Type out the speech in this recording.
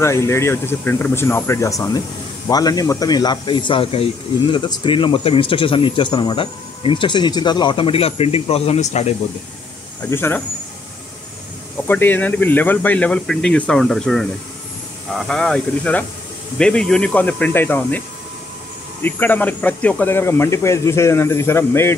ఈ లేడీ వచ్చేసి printer machine operate చేస్తా ఉంది. వాళ్ళన్నీ మొత్తం ఈ ల్యాప్టాప్ ఉంది కదా, స్క్రీన్లో మొత్తం ఇన్స్ట్రక్షన్స్ అన్ని ఇచ్చేస్తాను అనమాట. ఇన్స్ట్రక్షన్స్ ఇచ్చిన తర్వాత ఆటోమేటిక్గా ప్రింటింగ్ ప్రాసెస్ అనేది స్టార్ట్ అయిపోద్ది. అది చూసారా? ఒకటి ఏంటంటే వీళ్ళు level by level printing ఇస్తూ ఉంటారు చూడండి. ఆహా, ఇక్కడ చూసారా, baby unicorn print అవుతా ఉంది. ఇక్కడ మనకి ప్రతి ఒక్క దగ్గర మండిపోయేది చూసేది ఏంటంటే చూసారా, మేడ్.